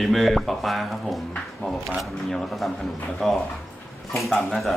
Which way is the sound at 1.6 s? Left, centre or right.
Centre.